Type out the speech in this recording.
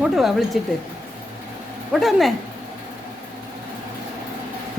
ഇങ്ങോട്ട് വാ, വിളിച്ചിട്ട് ഇങ്ങോട്ട് വന്നേ.